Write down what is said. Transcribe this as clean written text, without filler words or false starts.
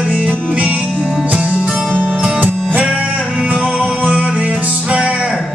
It means. I know what it's like.